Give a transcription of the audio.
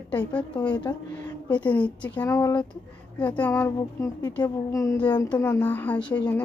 টাইপের, তো এটা পেতে নিচ্ছি। কেন বলো তো? যাতে আমার পিঠে যন্ত্রণা না হয় সেই জন্য।